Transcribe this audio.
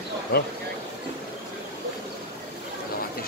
Ja.